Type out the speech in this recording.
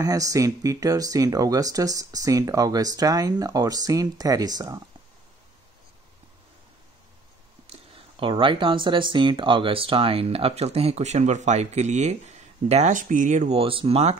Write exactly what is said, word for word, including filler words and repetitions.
है Saint Peter, Saint Augustus, Saint Augustine और Saint Theresa. और राइट आंसर है सेंट ऑगस्टाइन। अब चलते हैं question number five के लिए। Dash period was marked.